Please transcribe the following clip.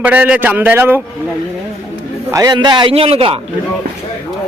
ഇവിടെ ചന്തയിലാന്നു. അത് എന്താ അഴിഞ്ഞു നിക്കണ?